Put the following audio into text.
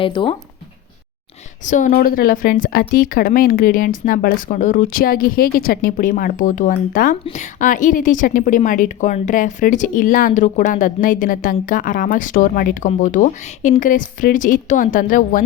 ಇದು. ಸೊ ನೋಡಿದ್ರಲ್ಲ ಫ್ರೆಂಡ್ಸ್, ಅತಿ ಕಡಿಮೆ ಇಂಗ್ರೀಡಿಯೆಂಟ್ಸ್ನ ಬಳಸ್ಕೊಂಡು ರುಚಿಯಾಗಿ ಹೇಗೆ ಚಟ್ನಿ ಪುಡಿ ಮಾಡ್ಬೋದು ಅಂತ. ಈ ರೀತಿ ಚಟ್ನಿ ಪುಡಿ ಮಾಡಿಟ್ಕೊಂಡ್ರೆ ಫ್ರಿಡ್ಜ್ ಇಲ್ಲ ಅಂದರೂ ಕೂಡ ಒಂದು 15 ದಿನದ ತನಕ ಆರಾಮಾಗಿ ಸ್ಟೋರ್ ಮಾಡಿಟ್ಕೊಬೋದು. In case fridge ಇತ್ತು ಅಂತಂದರೆ.